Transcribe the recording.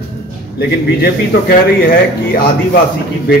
लेकिन बीजेपी तो कह रही है कि आदिवासी की बेटी।